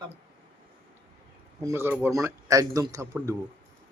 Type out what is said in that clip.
মনে করো বর মানে একদম থাপ্পড় দিব।